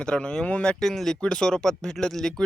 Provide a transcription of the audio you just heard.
मित्रांनो, इमोमॅक्टिन लिक्विड स्वरूपात भेटलं तर लिक्विड.